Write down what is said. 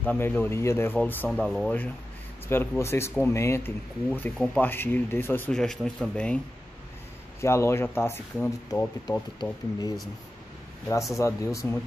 Da melhoria, da evolução da loja. Espero que vocês comentem, curtem, compartilhem, deem suas sugestões também. Que a loja tá ficando top, top, top mesmo. Graças a Deus, muito.